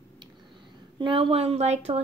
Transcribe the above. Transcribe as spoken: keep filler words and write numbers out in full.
No one liked